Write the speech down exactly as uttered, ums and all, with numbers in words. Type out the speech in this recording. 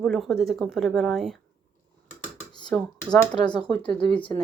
Булю ходить, тако перебирає. Все, завтра заходьте, дивіться на.